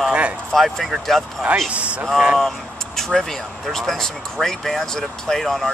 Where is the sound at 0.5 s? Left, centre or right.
Centre.